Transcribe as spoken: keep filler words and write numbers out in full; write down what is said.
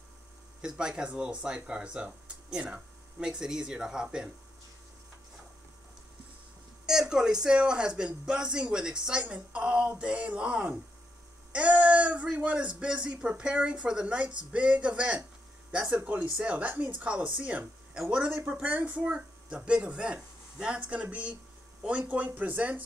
His bike has a little sidecar, so, you know, makes it easier to hop in. El Coliseo has been buzzing with excitement all day long. Everyone is busy preparing for the night's big event. That's El Coliseo. That means Coliseum. And what are they preparing for? The big event. That's going to be Oink Oink Presents.